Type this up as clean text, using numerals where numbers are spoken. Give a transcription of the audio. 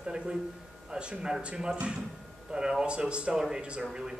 Hypothetically, it shouldn't matter too much, but also stellar ages are really